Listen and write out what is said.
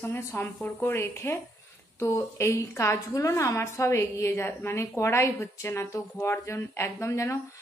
সঙ্গে সম্পর্ক রেখে তো এই কাজগুলো না আমার সব এগিয়ে যা, মানে করাই হচ্ছে না। তো ঘর একদম যেন।